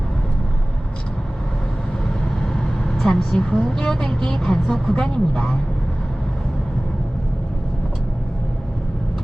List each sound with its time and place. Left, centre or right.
2.4 s a woman's voice: centre